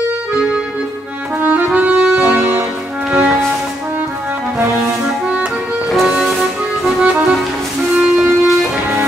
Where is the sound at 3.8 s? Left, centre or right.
Right.